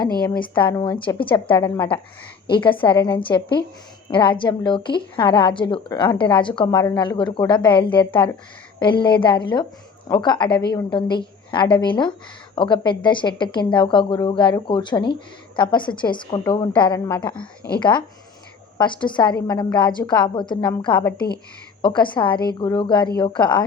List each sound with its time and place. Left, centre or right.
0.4 s a woman's voice: left
19.0 s a woman's voice: centre
21.8 s a woman's voice: centre